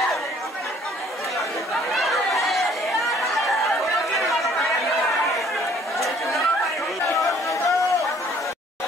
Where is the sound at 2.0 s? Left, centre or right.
Centre.